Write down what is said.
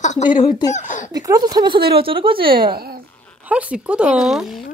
내려올 때 미끄럼틀 타면서 내려왔잖아, 그지? 할 수 있거든.